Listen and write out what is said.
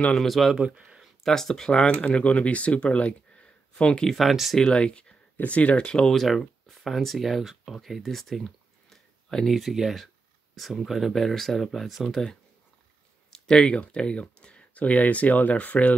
On them as well, but that's the plan, and they're going to be super like funky fantasy. Like you'll see their clothes are fancy out. Okay, this thing, I need to get some kind of better setup, lads, don't I? There you go, there you go. So yeah, you see all their frills.